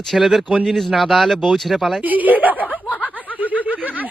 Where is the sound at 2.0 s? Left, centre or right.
Right.